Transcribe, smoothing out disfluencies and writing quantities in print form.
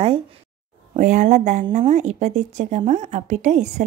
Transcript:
ඔයාලා දන්නවා ඉපදිච්ච ගමන් අපිට.